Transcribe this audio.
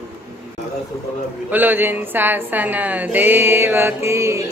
બોલો જૈન શાસન દેવ કી.